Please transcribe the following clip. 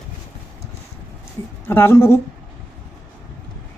आता अजून बघू.